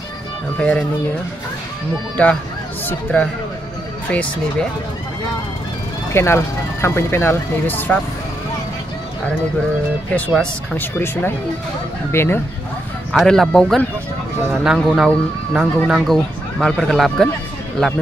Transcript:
ओमफ्राय आरो नैयो मुक्ता सित्रा फ्रेस, नैबे पेनाल, थाम्फैनि पेनाल, नैबे स्राब, आरो नैबे फेस वास, खांसिखुरै सुनाय बेनो। आरो लाबोबावगोन, नांगौ नांगौ नांगौ मालफोरखौ लाबोगोन, लाबोनो।